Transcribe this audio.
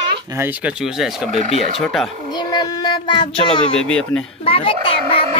हाँ इसका चूजा है, इसका बेबी है छोटा। जी मम्मा बाबा। चलो भी बेबी अपने बाबा।